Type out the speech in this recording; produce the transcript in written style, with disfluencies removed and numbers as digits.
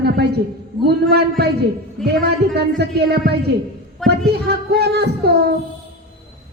पाहिजे, गुणवान पाहिजे, देवाधिकांचं केलं पाहिजे. पती हा कोण असतो?